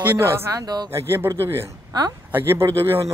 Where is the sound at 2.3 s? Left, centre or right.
Right.